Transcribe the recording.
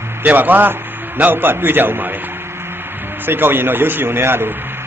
ကဲပါကွာနောက်အပတ်တွေ့ကြဦးပါပဲ။စိတ်ကောက်ရင်တော့ရုပ်ရှင်ရုံထဲကလို့။